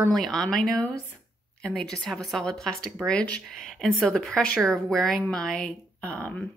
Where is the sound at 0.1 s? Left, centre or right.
Centre.